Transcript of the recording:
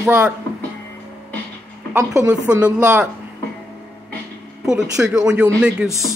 Rock. I'm pulling from the lot. Pull the trigger on your niggas.